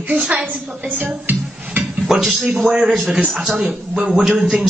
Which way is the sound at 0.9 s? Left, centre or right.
Right.